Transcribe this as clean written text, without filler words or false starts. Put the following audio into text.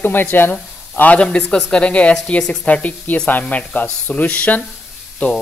To my channel. आज हम discuss करेंगे STA 630 की असाइनमेंट का सॉल्यूशन। तो।